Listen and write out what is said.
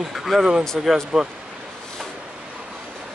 Netherlands, I guess, but.